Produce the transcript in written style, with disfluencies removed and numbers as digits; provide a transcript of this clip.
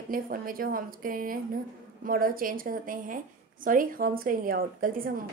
अपने फ़ोन में जो home screen model change कर सकते हैं, sorry home screen layout, गलती से।